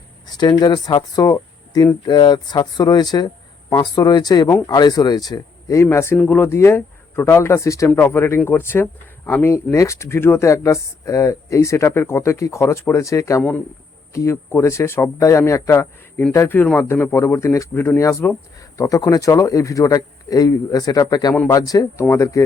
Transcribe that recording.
স্ট্রেঞ্জারের 700, 3 700 রয়েছে, 500 রয়েছে এবং 250 রয়েছে। এই মেশিনগুলো দিয়ে টোটালটা সিস্টেমটা অপারেটিং করছে। আমি নেক্সট ভিডিওতে একটা এই সেট কত কী খরচ পড়েছে, কেমন কি করেছে, সবটাই আমি একটা ইন্টারভিউর মাধ্যমে পরবর্তী নেক্সট ভিডিও নিয়ে আসবো। ততক্ষণে চলো, এই ভিডিওটা, এই সেট আপটা কেমন বাজছে তোমাদেরকে।